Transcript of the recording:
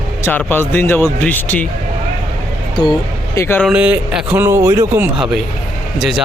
4-5 দিন যাবৎ বৃষ্টি, তো এ কারণে এখনও ওই রকমভাবে যে।